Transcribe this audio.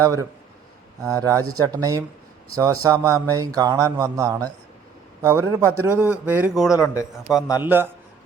എല്ലാവരും രാജുചേട്ടനെയും ശോശാമ്മ അമ്മയും കാണാൻ വന്നതാണ്. അപ്പോൾ അവരൊരു 10-20 പേര് കൂടുതലുണ്ട്. അപ്പം നല്ല